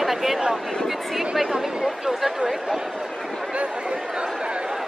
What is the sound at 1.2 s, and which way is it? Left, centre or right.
Speech, centre.